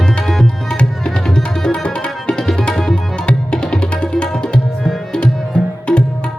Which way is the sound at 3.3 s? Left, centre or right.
Left.